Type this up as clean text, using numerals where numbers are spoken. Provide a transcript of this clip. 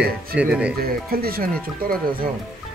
네네네. 지금 이제 컨디션이 좀 떨어져서.